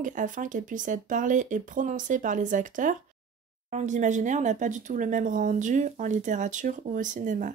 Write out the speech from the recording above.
Afin qu'elle puisse être parlée et prononcée par les acteurs. La langue imaginaire n'a pas du tout le même rendu en littérature ou au cinéma.